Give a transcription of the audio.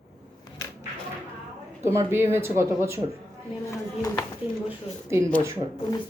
তোমার বিয়ে হয়েছে কত বছর? ম্যাম, আমার বিয়ে হয়েছে 3 বছর। 3 বছর। 19।